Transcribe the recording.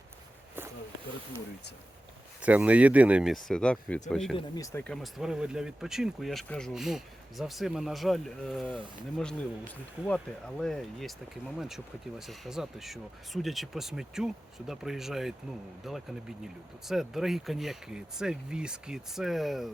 Перетворюється. Це не єдине місце, так, відпочинку? Це не єдине місто, яке ми створили для відпочинку. Я ж кажу, ну, за всіми, на жаль, неможливо услідкувати, але є такий момент, що б хотілося сказати, що, судячи по сміттю, сюди приїжджають, ну, далеко не бідні люди. Це дорогі коньяки, це віскі, це